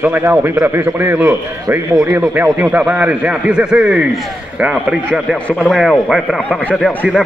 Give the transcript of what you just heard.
Legal, vem pra pista Murilo. Vem Murilo, Beldinho Tavares, é a 16. Capricha Décio Manuel, vai pra faixa, desce, leva.